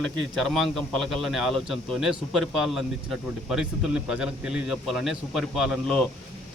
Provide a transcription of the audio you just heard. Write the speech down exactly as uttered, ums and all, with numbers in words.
చర్మాంకం పలకలనే ఆలోచనతోనే సుపరిపాలన అందించినటువంటి పరిస్థితుల్ని ప్రజలకు తెలియజెప్పాలనే సుపరిపాలనలో.